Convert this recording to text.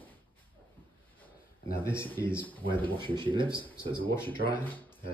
Now this is where the washing machine lives. So it's a washer dryer.